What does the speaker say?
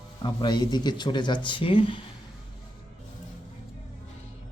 আমরা এদিকে চলে যাচ্ছি।